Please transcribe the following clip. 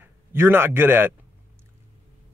You're not good at